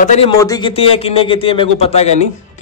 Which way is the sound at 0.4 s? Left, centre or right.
Centre.